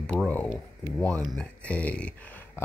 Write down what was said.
Bro 1A.